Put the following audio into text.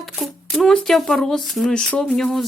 Ну, остеопороз, ну і що в нього?